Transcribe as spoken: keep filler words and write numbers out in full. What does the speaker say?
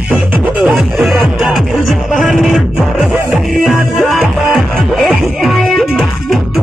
जवानी पर।